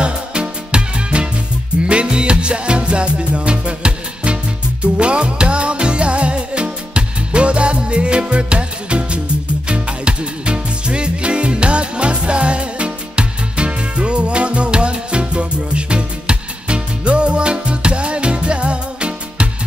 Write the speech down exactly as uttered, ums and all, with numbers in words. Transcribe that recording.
Many a times I've been offered to walk down the aisle, but I never dance to the tune. I do strictly not my style. Don't want no one to come rush me, no one to tie me down.